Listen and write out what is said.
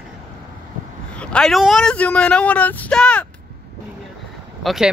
I don't want to zoom in, I want to stop! Okay.